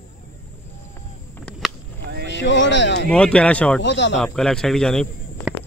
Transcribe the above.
बहुत प्यारा शॉट आपका लेग साइड की जानिब।